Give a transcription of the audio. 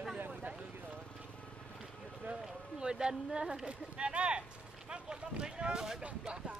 Ngồi đần ra. Này này, mang cột băng dính đó.